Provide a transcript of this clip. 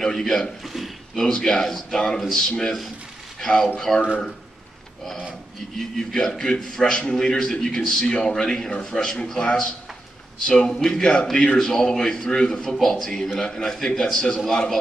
You got those guys, Donovan Smith, Kyle Carter. You've got good freshman leaders that you can see already in our freshman class. So we've got leaders all the way through the football team, and I think that says a lot about